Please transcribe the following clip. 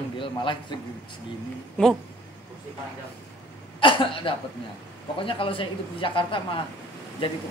Malah segini. Oh. Dapatnya. Pokoknya kalau saya hidup di Jakarta mah jadi.